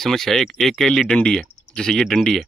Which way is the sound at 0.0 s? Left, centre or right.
Centre.